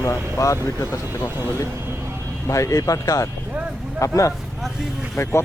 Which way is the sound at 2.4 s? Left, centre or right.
Left.